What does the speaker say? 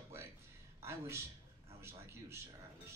Subway. I was like you, sir. I was.